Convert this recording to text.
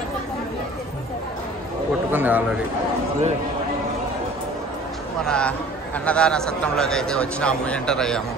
కొట్టుకుంది already. మన అన్నదాన సత్రంలోకి అయితే వచ్చినాము, ఎంటర్ అయ్యాము.